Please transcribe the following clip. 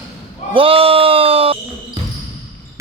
와!